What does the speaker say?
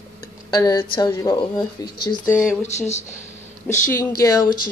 And then it tells you about other features there, which is Machine Girl, which